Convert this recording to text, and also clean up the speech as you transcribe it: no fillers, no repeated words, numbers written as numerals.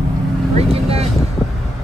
Breaking that.